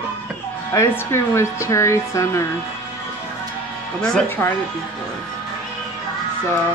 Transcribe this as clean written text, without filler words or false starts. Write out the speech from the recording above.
Ice cream with cherry center. I've never tried it before. So.